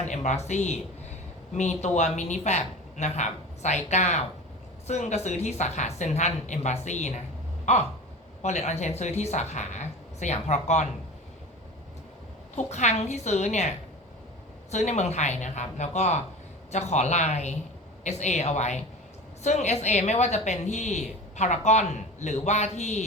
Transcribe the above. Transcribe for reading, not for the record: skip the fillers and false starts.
Embassy มีตัว Mini Fab นะครับไซส์9ซึ่งก็ซื้อที่สาขาเซ็นทรัลเอมบาซีนะอ๋อ Wallet on Chain ซื้อที่สาขาสยามพารากอน ทุกครั้งที่ซื้อเนี่ย ซื้อในเมืองไทยนะครับ แล้วก็จะขอไลน์ SA เอาไว้ ซึ่ง SA ไม่ว่าจะเป็นที่พารากอนหรือว่าที่